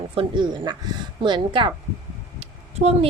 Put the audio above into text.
คนอื่นน่ะ เหมือนกับ ช่วงนี้